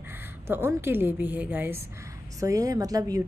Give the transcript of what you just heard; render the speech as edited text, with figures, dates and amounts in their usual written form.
तो उनके लिए भी है गाइस। सो ये मतलब।